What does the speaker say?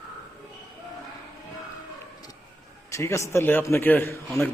ঠিক আছে, তাহলে আপনাকে অনেক।